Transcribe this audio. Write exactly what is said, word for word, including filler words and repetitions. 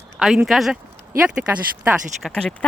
А він каже: як ти кажеш, пташечка? Каже,